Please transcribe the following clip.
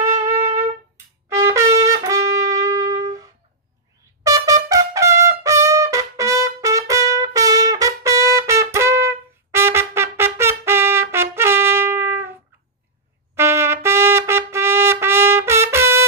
(no speech)